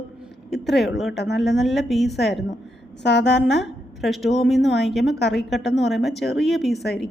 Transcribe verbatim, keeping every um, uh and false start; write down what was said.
ഇത്രയേ ഉള്ളൂ കേട്ടോ. നല്ല നല്ല പീസായിരുന്നു. സാധാരണ ഫ്രഷ് ടു ഹോമിൽ നിന്ന് വാങ്ങിക്കുമ്പോൾ കറിക്കട്ടെന്ന് പറയുമ്പോൾ ചെറിയ പീസായിരിക്കും.